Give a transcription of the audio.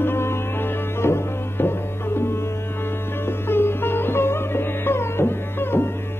(no speech)